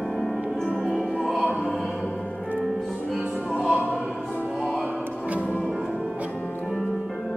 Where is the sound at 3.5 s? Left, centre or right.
Centre.